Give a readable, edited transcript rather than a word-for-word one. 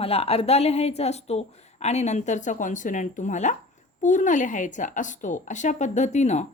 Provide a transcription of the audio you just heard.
अर्धा लिहायचा असतो आणि नंतरचा कॉन्सोनंट तुम्हाला पूर्ण लिहायचा असतो. अशा पद्धतीनं.